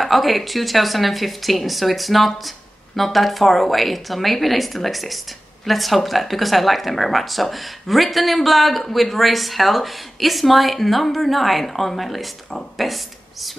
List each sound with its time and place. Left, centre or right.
0.0 s a man's voice: centre